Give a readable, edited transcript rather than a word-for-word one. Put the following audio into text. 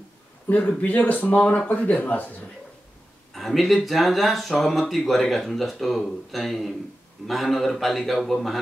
उनीहरूको विजयको सम्भावना कति देख्नु भएको छ? हामीले जहाँ जहाँ सहमति गरेका छौँ, जस्तो चाहिँ महानगरपालिका।